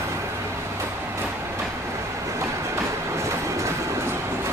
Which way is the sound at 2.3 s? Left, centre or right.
Right.